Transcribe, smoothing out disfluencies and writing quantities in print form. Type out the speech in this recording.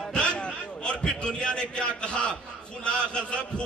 दंग। और फिर दुनिया ने क्या कहा? फुला गजब।